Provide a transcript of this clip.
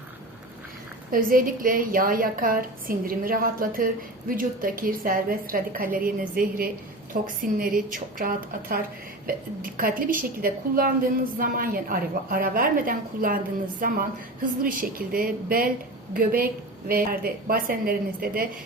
Özellikle yağ yakar, sindirimi rahatlatır, vücuttaki serbest radikalleri yerine zehri, toksinleri çok rahat atar ve dikkatli bir şekilde kullandığınız zaman, yani ara vermeden kullandığınız zaman hızlı bir şekilde bel, göbek ve basenlerinizde de.